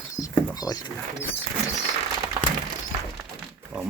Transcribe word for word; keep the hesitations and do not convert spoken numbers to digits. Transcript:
Xudo xohlasa.